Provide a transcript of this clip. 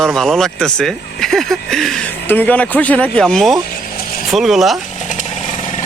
আর ভালো লাগতেছে। তুমি কি অনেক খুশি নাকি আম্মু ফুলগুলা?